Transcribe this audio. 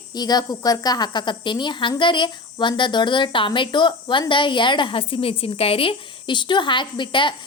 ಈಗ ಕುಕ್ಕರ್ಕ ಹಾಕಾಕತ್ತೇನಿ. ಹಂಗೆ ರೀ ಒಂದು ದೊಡ್ಡ ದೊಡ್ಡ ಟೊಮೆಟೊ, ಒಂದು ಎರಡು ಹಸಿಮೆಣ್ಸಿನ್ಕಾಯಿ ರೀ, ಇಷ್ಟು ಹಾಕಿಬಿಟ್ಟ.